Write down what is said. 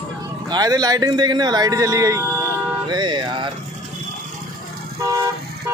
आए थे लाइटिंग देखने, लाइट चली गई। अरे यार।